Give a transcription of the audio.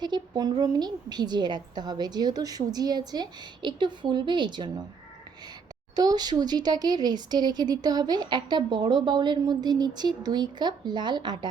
থেকে 15 মিনিট ভিজিয়ে রাখতে হবে, যেহেতু সুজি আছে একটু ফুলবে এই জন্য। তো সুজিটাকে রেস্টে রেখে দিতে হবে। একটা বড় বাউলের মধ্যে নিচ্ছি 2 কাপ লাল আটা।